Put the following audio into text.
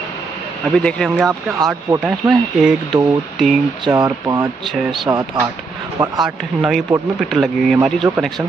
अभी देख रहे होंगे आपके 8 पोर्ट हैं इसमें, 1 2 3 4 5 6 7 8 और 8 नवी पोर्ट में पिक्चर लगी हुई है हमारी, जो कनेक्शन।